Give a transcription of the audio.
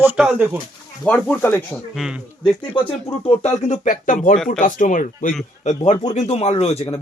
Total দেখুন ভরপুর collection, দেখতেই পাচ্ছেন পুরো টোটাল কিন্তু প্যাকটা ভরপুর কাস্টমার, ওই ভরপুর কিন্তু মাল রয়েছে এখানে।